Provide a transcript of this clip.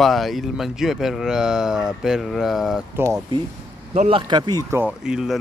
Il mangime per topi non l'ha capito il